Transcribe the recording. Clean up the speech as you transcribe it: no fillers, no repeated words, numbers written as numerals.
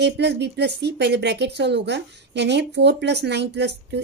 A plus B plus C, पहले bracket solve होगा, यानी 4 plus 9 plus 2।